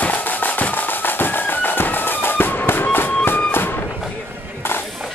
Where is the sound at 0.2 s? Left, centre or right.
Left.